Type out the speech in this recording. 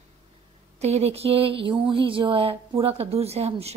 तो ये देखिए यूं ही जो है पूरा कद्दू से हम।